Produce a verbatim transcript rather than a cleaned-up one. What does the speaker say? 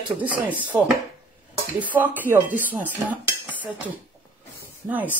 So this one is four. The four key of this one is now settled. Nice.